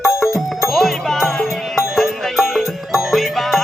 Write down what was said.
போய் வாரேன் தந்தையே, போய்.